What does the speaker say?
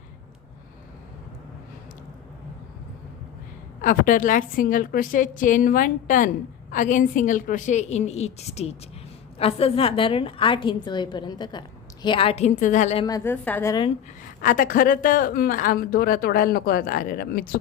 After last single crochet, chain one, turn, again single crochet in each stitch. असं साधारण 8 inch होईपर्यंत करा. हे 8 इंच झालं आहे माझं साधारण. आता खरं तर दोरा तोडायला नको आता. अरे, मी चुक.